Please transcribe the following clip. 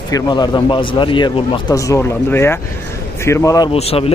Firmalardan bazıları yer bulmakta zorlandı veya firmalar bulsa bile.